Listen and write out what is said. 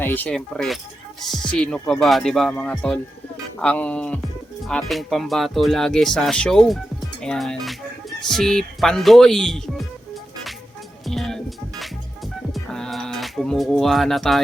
Ay syempre, sino pa ba, 'di ba mga tol? Ang ating pambato lagi sa show. Ayan, si Pandoy. Ayan. Kumukuha na tayo.